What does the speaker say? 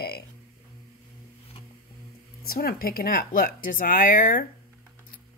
That's what I'm picking up. Look, desire.